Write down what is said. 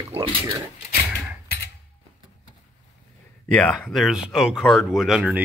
Look here. Yeah, there's oak hardwood underneath.